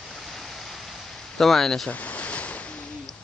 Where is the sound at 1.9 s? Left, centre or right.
Left.